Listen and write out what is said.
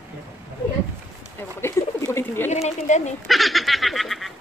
Ano yan? Ewan ko din. Hindi ko naintindihan. Hindi ko rin naintindihan eh.